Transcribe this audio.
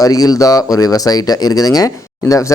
அருகில் தான் ஒரு விவசாயிட்ட இருக்குதுங்க. இந்த.